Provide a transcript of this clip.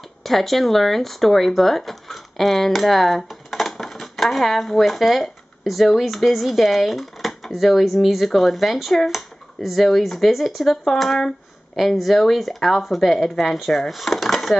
Touch and Learn Storybook, and I have with it Zoe's Busy Day, Zoe's Musical Adventure, Zoe's Visit to the Farm, and Zoe's Alphabet Adventure. So